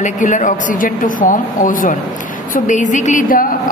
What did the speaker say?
Molecular oxygen to form ozone. So basically the